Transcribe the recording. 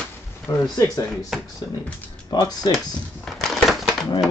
Or 6, actually. 6, 7, 8. Box 6. All right.